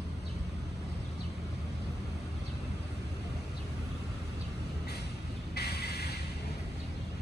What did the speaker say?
(no speech)